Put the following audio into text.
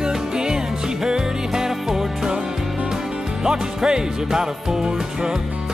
Again. She heard he had a Ford truck. Lord, she's crazy about a Ford truck.